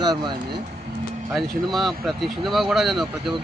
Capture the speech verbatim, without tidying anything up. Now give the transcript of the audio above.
ఆయన ఆయన సినిమా ప్రతి సినిమా కూడా నేను ప్రతి ఒక్క.